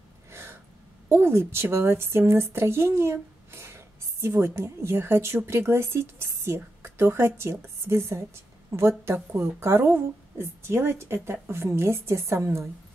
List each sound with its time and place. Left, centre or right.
0.3 s gasp: right
1.0 s a woman's voice: right